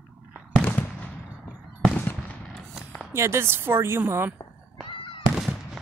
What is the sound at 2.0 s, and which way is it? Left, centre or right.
Fireworks, left.